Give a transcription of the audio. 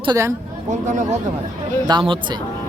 দেন। 55 বলতে পারে। দাম হচ্ছে।